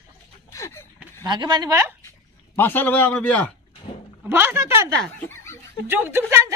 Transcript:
भाग्यमानी भयो। 5 साल भयो हाम्रो बिहा। भएछ त अन्त। जुग जुग जान्छ।